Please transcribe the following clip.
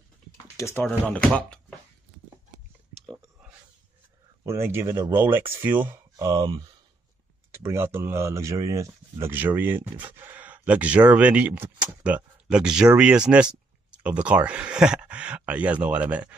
Get started on the clock. We're gonna give it a Rolex feel to bring out the luxuriousness of the car. All right, you guys know what I meant.